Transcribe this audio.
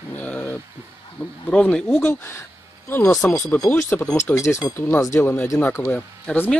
ровный угол. Ну, у нас само собой получится, потому что здесь вот у нас сделаны одинаковые размеры.